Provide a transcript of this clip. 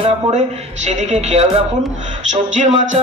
না পড়ে সেদিকে খেয়াল রাখুন। সবজির মাচা।